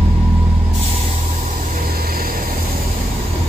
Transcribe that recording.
(no speech)